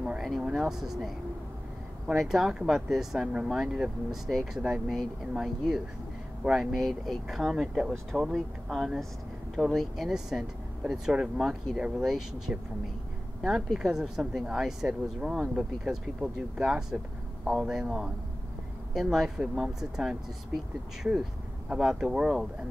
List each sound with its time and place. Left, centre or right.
0.2 s speech: centre